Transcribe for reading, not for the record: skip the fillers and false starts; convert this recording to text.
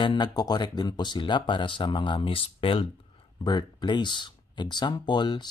And nagko-correct din po sila para sa mga misspelled birthplace. Example,